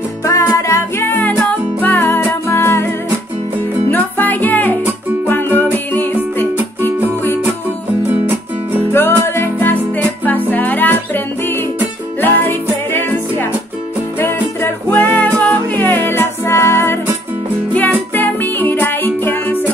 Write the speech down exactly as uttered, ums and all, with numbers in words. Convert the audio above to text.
Para bien o para mal, no fallé cuando viniste y tú y tú lo dejaste pasar. Aprendí la diferencia entre el juego y el azar. Quien te mira y quien se